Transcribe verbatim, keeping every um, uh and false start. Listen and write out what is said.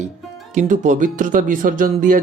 কিন্তু পবিত্রতা বিসর্জন দিয়া।